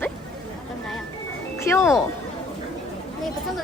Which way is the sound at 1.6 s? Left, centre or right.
Centre.